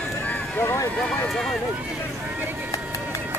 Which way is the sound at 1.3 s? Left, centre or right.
Centre.